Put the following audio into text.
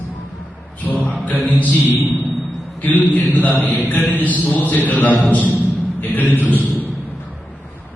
So అక్కడి నుంచి till end దాకా, ఎక్కడి నుంచి సోర్స్ ఎక్కడి దాకా వచ్చింది, ఎక్కడి నుంచి వచ్చింది?